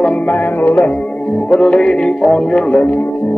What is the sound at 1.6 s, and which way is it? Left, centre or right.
Music, left.